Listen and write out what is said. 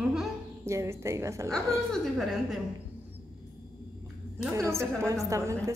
Ya viste, iba a salir. Ah, pero eso es diferente. No creo que salga tan fuerte.